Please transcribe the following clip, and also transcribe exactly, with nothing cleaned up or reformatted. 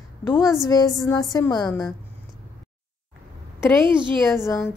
duas vezes na semana. Três dias antes.